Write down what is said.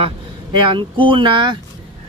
Ayan, Kuna.